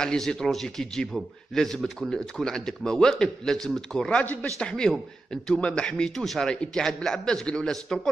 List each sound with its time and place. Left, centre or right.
0.0 s a man's voice: centre
4.1 s speech: left
4.6 s a man's voice: centre